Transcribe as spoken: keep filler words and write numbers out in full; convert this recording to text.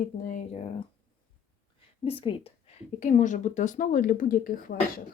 Бісквіт, який може бути основою для будь-яких ваших.